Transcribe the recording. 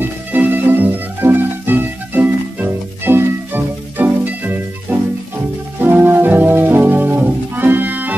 (no speech)